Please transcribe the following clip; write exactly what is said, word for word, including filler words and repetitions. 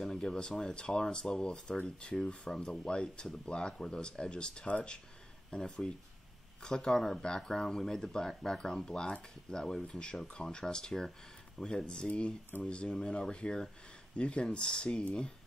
Gonna give us only a tolerance level of thirty-two from the white to the black where those edges touch. And if we click on our background, we made the black background black, that way we can show contrast here. We hit Z and we zoom in over here. You can see